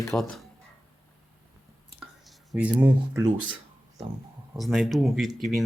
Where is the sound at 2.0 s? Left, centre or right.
Centre.